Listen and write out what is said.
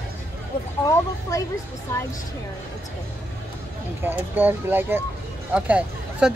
With all the flavors besides cherry, it's good. Okay, it's good. You like it? Okay. So.